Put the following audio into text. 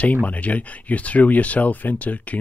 Team manager, you threw yourself into